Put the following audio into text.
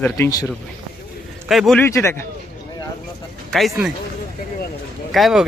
300 रुपये. काही बोलू इच्छिता का? काहीच नाही. काय भाव?